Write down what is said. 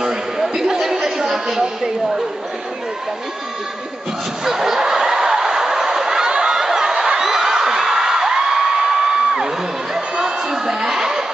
Because everybody's laughing. Really? That's not too bad.